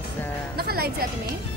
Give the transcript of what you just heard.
Naka-live si Ate May?